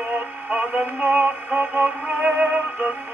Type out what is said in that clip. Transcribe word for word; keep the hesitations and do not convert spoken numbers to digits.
On the note of the roses.